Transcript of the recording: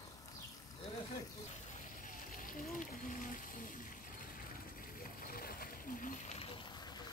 Երեխեք։